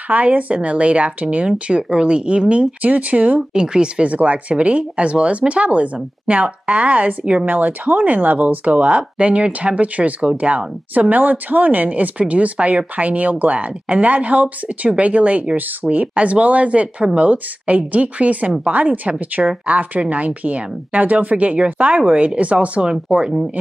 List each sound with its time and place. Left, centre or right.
0.1 s speech: right
2.8 s speech: right
3.5 s speech: right
4.1 s speech: right
23.1 s speech: centre